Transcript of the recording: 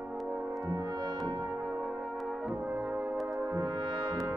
(no speech)